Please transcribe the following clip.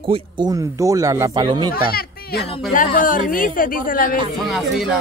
Cuy, $1 la palomita. Las codornices, dice la vez. Son así.